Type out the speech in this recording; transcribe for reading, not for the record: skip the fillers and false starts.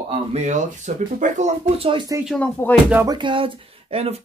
Milk. So, prepare ko lang po. So, stay tuned lang po kayo, Dabarkads. And of